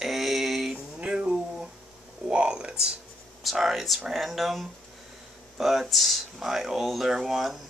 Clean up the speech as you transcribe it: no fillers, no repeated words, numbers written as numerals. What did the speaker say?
A new wallet. Sorry it's random, but my older one